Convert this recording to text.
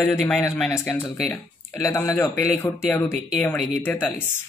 બાજુથી minus minus cancel કર્યા, એટલે તમને જો પેલી ખૂટતી આવૃત્તિ એ મળી ગઈ 43.